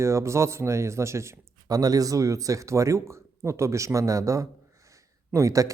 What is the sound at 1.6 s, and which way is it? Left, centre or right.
Speech, right.